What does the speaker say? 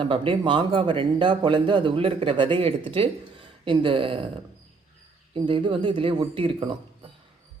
நம்ம அப்படியே மாங்காவை ரெண்டாக பொளந்து அது உள்ளே இருக்கிற விதையை எடுத்துகிட்டு இந்த இது வந்து இதிலே ஒட்டி இருக்கணும்.